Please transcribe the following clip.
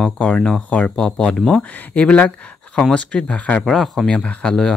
কৰ্ণ, সৰ্প, পদ্ম এইবিলাক সংস্কৃত ভাষাৰ পৰা অসমীয়া ভাষালৈ।